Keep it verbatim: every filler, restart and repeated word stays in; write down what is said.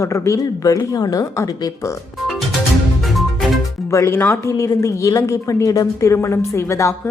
தொடர்பில் வெளியான அறிவிப்பு. வெளிநாட்டில் இருந்து இலங்கை பெண்ணிடம் திருமணம் செய்வதாக.